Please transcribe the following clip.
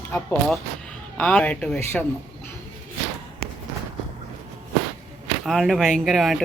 അപ്പോൾ ആളായിട്ട് വിശന്നു. ആളിന് ഭയങ്കരമായിട്ട്.